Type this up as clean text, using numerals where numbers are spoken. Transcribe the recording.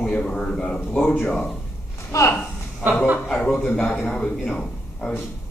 We ever heard about a blowjob. I wrote them back, and I was, you know, I was.